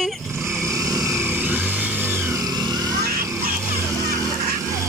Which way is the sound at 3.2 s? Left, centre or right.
Right.